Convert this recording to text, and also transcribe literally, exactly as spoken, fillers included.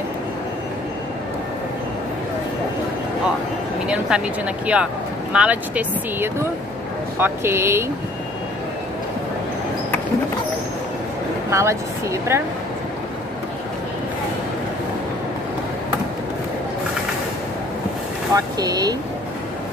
Ó, o menino tá medindo aqui, ó. Mala de tecido, ok. Mala de fibra. Ok.